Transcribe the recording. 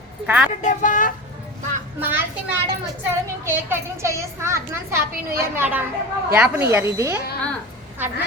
Malathi madam వచ్చారు, మేము cake cutting చేయిస్తున్నాం. Advance happy new year madam. Happy new year ఇది. Advance.